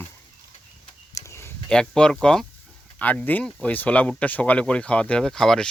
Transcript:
এক পর কম 8 দিন ওই ছোলা বুটটা সকালে করে খাওয়াতে হবে খাবারের।